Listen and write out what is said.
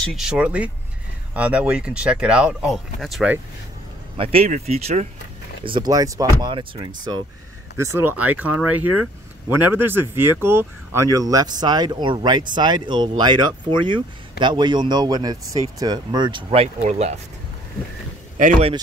Sheet shortly. That way you can check it out. Oh, that's right. My favorite feature is the blind spot monitoring. So this little icon right here, whenever there's a vehicle on your left side or right side, it'll light up for you. That way you'll know when it's safe to merge right or left. Anyway,